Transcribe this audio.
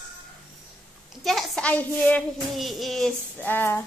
Just I hear he is.